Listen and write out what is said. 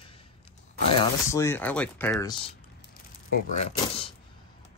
I honestly like pears over apples.